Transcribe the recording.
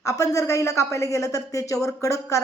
आपण जर गाईला कापायला गेलं तर त्याच्यावर कडक.